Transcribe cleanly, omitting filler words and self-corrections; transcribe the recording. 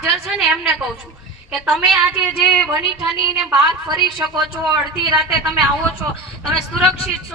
હાજર છે ને એમને કહું છું કે તમે આજે જે બની ઠનીને બહાર ફરી શકો છો, અડધી રાતે તમે આવો છો, તમે સુરક્ષિત છો.